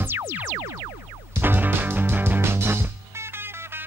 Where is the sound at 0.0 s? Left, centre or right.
Right.